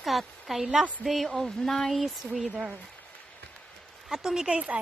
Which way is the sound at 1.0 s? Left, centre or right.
Centre.